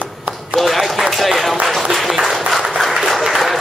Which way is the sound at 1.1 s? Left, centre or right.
Centre.